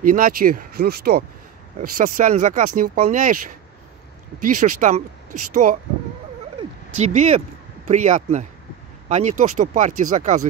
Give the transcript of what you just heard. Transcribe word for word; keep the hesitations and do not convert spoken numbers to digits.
Иначе, ну что, социальный заказ не выполняешь, пишешь там, что тебе приятно, а не то, что партия заказывает.